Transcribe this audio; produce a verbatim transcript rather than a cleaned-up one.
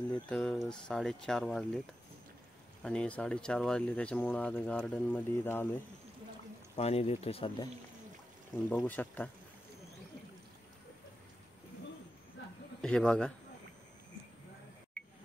तर साडेचार वाजलेत आणि साडेचार वाजले, त्याच्यामुळं आज गार्डनमध्ये इथं आलो आहे, पाणी देतोय सध्या. तुम्ही बघू शकता, हे बघा.